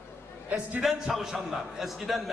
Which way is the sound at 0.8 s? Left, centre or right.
Centre.